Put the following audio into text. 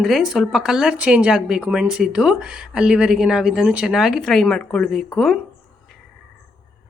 ಅಂದರೆ ಸ್ವಲ್ಪ colour change ಆಗಬೇಕು ಮೆಣಸಿದ್ದು, ಅಲ್ಲಿವರೆಗೆ ನಾವು ಇದನ್ನು ಚೆನ್ನಾಗಿ ಫ್ರೈ ಮಾಡ್ಕೊಳ್ಬೇಕು.